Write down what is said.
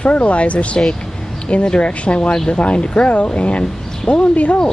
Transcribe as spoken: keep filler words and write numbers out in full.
Fertilizer stake in the direction I wanted the vine to grow, and lo and behold,